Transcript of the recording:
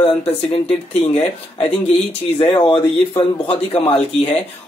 Unprecedented thing है। I think यही चीज है और ये फिल्म बहुत ही कमाल की है।